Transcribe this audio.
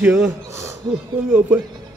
Open.